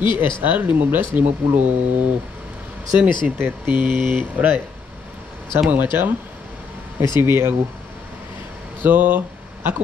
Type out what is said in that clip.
ESR 1550 semi synthetic. Alright. Sama macam LCV aku. So aku